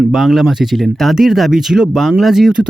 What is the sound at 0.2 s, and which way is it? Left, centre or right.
Speech, centre.